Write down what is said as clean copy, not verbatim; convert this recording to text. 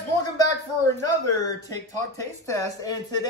Welcome back for another TikTok taste test, and today